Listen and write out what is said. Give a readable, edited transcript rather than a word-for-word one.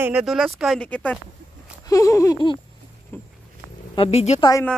Nadulas ka, hindi kita. Ma-video tayo mga.